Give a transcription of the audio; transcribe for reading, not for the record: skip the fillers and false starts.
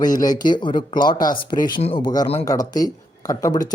ലേക്ക് ഒരു clot aspiration ഉപകരണം കടത്തി കട്ടപിടിച്ച.